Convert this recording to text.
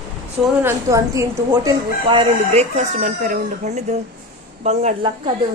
ಸೋನು ನಂತು ಅಂತಿ ಇಂತು hotel ಪಾಯರುಂಡು breakfast ಮನ್ಪೆರೆ ಉಂಡು ಪಂಡದು ಬಂಗಾಡ್ ಲಕ್ಕದು.